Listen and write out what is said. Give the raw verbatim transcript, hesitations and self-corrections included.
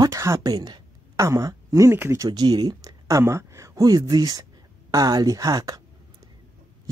What happened? Ama nini kilichojiri? Ama who is this uh, alihack?